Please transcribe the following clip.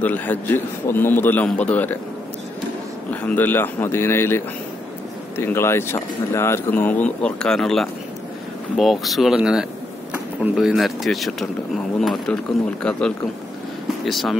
ദുൽഹജ്ജ് 1 മുതൽ 9 വരെ. അൽഹംദുലില്ലാഹ്, മദീനയിൽ തിങ്കളാഴ്ച എല്ലാവർക്കും നോമ്പ് തുറക്കാനുള്ള ബോക്സുകൾ ഇങ്ങനെ കൊണ്ടുപോയി നിരത്തി വെച്ചിട്ടുണ്ട്. നോമ്പ് നോറ്റവർക്കും നോൽക്കാത്തവർക്കും ഈ സമയം.